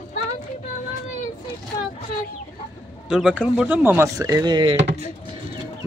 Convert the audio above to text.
Belki baba versek bakar. Dur bakalım, burada mı maması? Evet.